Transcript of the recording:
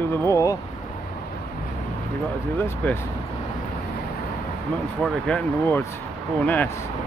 Do the wall, you got to do this bit. I'm looking forward to getting towards Bo'ness.